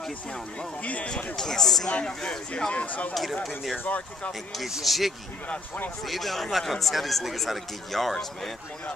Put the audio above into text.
Get down low so they can't see you. Get up in there and get jiggy. See, you know, I'm not gonna tell these niggas how to get yards, man.